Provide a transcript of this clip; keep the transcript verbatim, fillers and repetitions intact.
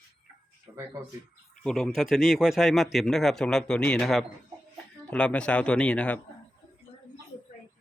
ไปเก้าสิบ อุดมทัศนีควายไทยมาเต็มนะครับสำหรับตัวนี้นะครับ สำหรับแม่สาวตัวนี้นะครับ